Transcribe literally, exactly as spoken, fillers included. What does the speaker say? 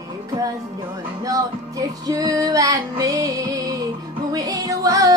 'Cause you know it's just you and me. We in a world.